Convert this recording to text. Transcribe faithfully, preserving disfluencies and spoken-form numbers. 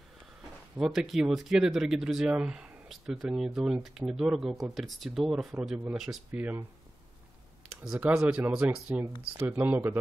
Вот такие вот кеды, дорогие друзья. Стоят они довольно-таки недорого, около тридцати долларов вроде бы на шесть пи эм. Заказывайте. На Амазоне, кстати, они стоят намного дороже.